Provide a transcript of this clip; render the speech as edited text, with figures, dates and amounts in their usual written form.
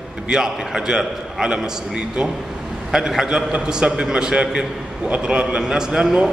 بيعطي حاجات على مسؤوليته، هذه الحاجات قد تسبب مشاكل وأضرار للناس، لأنه.